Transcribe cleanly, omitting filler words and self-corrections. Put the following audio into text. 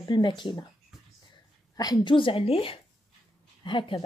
بالماكينه. راح نجوز عليه هكذا.